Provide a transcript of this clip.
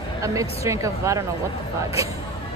A mixed drink of I don't know what the fuck.